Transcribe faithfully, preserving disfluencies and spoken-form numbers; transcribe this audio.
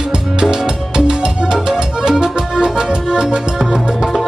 (no speech)